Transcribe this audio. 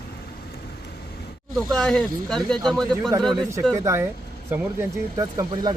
धोका आहे, कारण त्याच्यामध्ये 15-20 शक्यता आहे. समोर त्यांची टच कंपनीला.